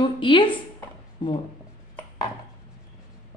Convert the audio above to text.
Is more.